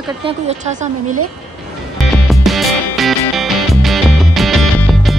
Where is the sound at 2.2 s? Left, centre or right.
Centre.